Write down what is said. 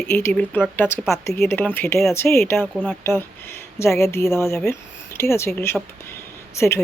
এই টেবিল ক্লথটা আজকে পাততে গিয়ে দেখলাম ফেটে গেছে, এটা কোনো একটা জায়গায় দিয়ে দেওয়া যাবে, ঠিক আছে। এগুলো সব সেট হয়ে।